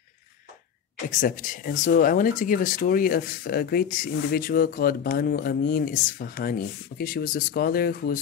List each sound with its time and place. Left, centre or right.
1.2 s speech: left